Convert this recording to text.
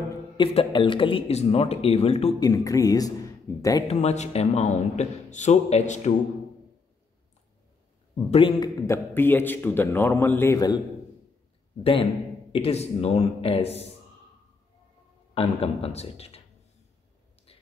If the alkali is not able to increase that much amount so as to bring the pH to the normal level, then it is known as uncompensated.